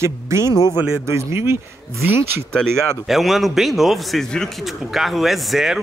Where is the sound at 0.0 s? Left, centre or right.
Right.